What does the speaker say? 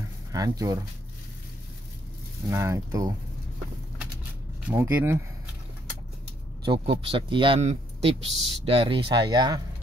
Hancur. Nah, itu mungkin cukup sekian tips dari saya.